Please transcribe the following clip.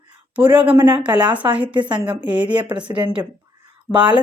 പുരോഗമന കലാസാഹിത്യ സംഘം ഏരിയ പ്രസിഡന്റും ബാല.